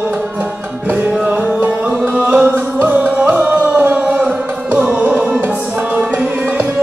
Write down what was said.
Beyazlar dolsa bile.